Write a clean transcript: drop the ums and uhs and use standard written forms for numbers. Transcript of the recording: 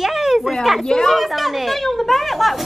Yes, it's got scissors on it. Well, yeah. It's got the thing on the back, like.